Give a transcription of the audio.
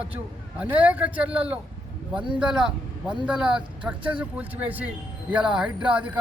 అనేక చెర్లల్లో వందల వందల స్ట్రక్చర్స్ కూల్చివేసి ఇలా హైడ్రా అధికారులు.